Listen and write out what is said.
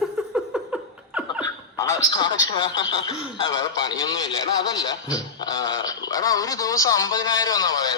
വേറെ പണിയൊന്നുമില്ല എടാ. അതല്ല, എടാ, ഒരു ദിവസം 50,000 എന്നാ പറയുന്നത്.